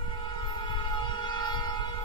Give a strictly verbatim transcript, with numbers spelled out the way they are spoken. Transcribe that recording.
(no speech)